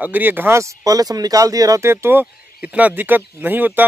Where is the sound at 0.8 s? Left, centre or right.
Right.